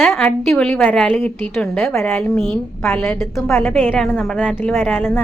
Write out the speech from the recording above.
അടിപൊളി വരാൽ കിട്ടിയിട്ടുണ്ട്. വരാൽ മീൻ പലയിടത്തും പല പേരാണ്. നമ്മുടെ നാട്ടിൽ വരാലെന്നാണ്.